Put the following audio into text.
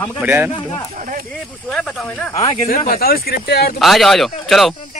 बढ़िया है ना? हाँ, बताओ स्क्रिप्ट यार। आ जाओ आ जाओ, चलो।